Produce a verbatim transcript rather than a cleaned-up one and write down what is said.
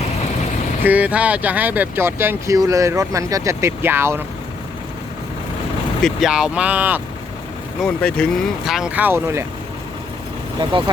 คือถ้าจะให้แบบจอดแจ้งคิวเลยรถมันก็จะติดยาวเนาะ ติดยาวมาก นู่นไปถึงทางเข้านู่นแหละ แล้วก็